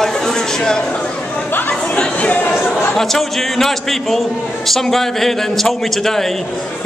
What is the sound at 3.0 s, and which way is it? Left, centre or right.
A man's voice, centre.